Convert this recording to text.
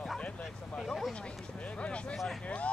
Dead leg somebody. Dead leg somebody here.